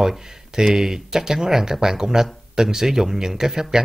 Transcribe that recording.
Thì chắc chắn rằng các bạn cũng đã từng sử dụng những cái phép gắn.